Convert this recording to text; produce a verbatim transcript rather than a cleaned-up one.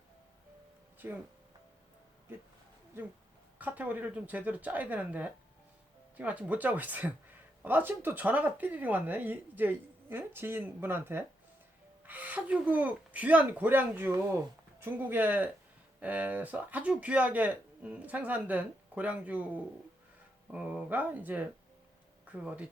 지금 지금 카테고리를 좀 제대로 짜야 되는데 지금 아침 못 짜고 있어요. 마침 또 전화가 띠리링 왔네. 이, 이제 응? 지인분한테 아주 그 귀한 고량주, 중국에서 아주 귀하게 음, 생산된 고량주가 이제 그 어디.